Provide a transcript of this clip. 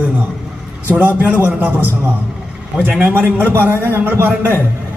സുഡാപ്പികൾ പറയണ്ട പ്രശ്നമാണ്. അപ്പൊ ചങ്ങായിമാർ നിങ്ങൾ പറയാഞ്ഞാ ഞങ്ങൾ പറയണ്ടേ?